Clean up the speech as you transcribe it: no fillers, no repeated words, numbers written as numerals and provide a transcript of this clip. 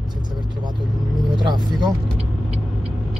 Senza aver trovato il minimo traffico.